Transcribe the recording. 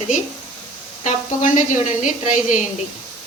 అది తప్పకుండా చూడండి, ట్రై చేయండి.